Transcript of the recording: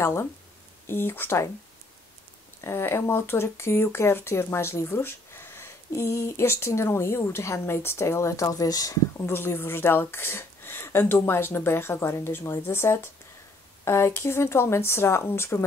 Dela e gostei. É uma autora que eu quero ter mais livros e este ainda não li, o The Handmaid's Tale é talvez um dos livros dela que andou mais na berra agora em 2017, que eventualmente será um dos primeiros.